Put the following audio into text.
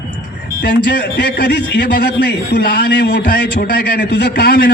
त्यांचे ते कधीच हे बघत नाही, तू लहान आहे, मोठा आहे, छोटा आहे, काय नाही, तुझं काम आहे ना.